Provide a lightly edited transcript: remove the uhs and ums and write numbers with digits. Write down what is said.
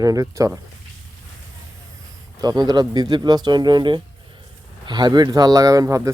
20 চারা। তো আপনারা যারা বিজলি প্লাস 2020 হাইব্রিড ঝাল লাগাবেন ভাবতে।